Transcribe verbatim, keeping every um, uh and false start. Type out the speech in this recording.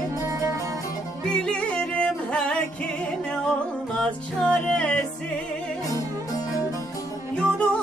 Bilirim hekime olmaz çaresi. Yunus.